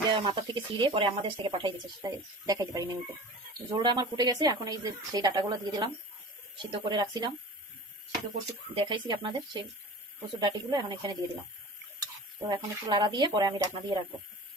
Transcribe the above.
মাথা থেকে ছিঁড়ে পরে আমাদের থেকে পাঠাই দিয়েছে, তাই দেখাইতে পারিনি। তো ঝোলটা আমার ফুটে গেছে। এখন এই যে সেই ডাটাগুলো দিয়ে দিলাম, সিদ্ধ করে রাখছিলাম, সিদ্ধ করতে দেখাইছি আপনাদের, সেই কচুর ডাঁটিগুলো এখন এখানে দিয়ে দিলাম। তো এখন একটু লাড়া দিয়ে পরে আমি ঢাকনা দিয়ে রাখবো।